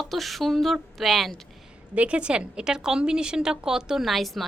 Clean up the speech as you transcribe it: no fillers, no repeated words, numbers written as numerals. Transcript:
কত সুন্দর প্যান্ট দেখেছেন, এটার কম্বিনেশনটা কত নাইস।